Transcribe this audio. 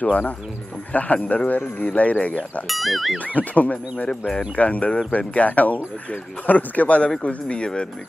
हुआ ना, तो मेरा अंडरवेयर गीला ही रह गया था, तो मैंने मेरे बहन का अंडरवेयर पहन के आया हूँ और उसके पास अभी कुछ नहीं है पहनने।